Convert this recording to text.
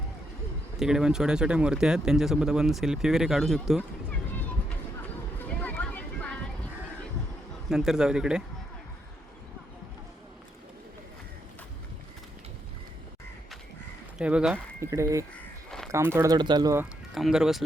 तिकडे पण छोट्या छोट्या मूर्त्या आहेत, त्यांच्यासोबत आपण सेल्फी वगैरे काढू शकतो. नंतर जाऊ तिकडे. हे बघा, इकडे काम थोडं थोडं चालू आहे, कामगार बसले.